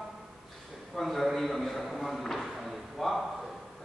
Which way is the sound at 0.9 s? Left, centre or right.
Centre.